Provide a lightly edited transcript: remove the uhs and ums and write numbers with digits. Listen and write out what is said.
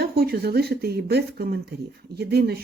Я хочу залишити її без коментарів. Єдине,